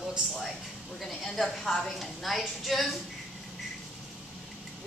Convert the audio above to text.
Looks like. We're going to end up having a nitrogen.